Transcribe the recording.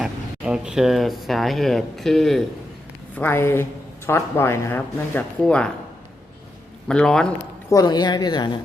โอเค สาเหตุที่ ไฟ ช็อตบ่อยนะครับ เนื่องจากขั้ว มันร้อนขั้วตรงนี้ใช่ไหมพี่เสือเนี่ย?